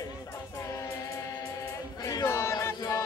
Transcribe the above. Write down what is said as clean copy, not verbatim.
Sempre in orazione.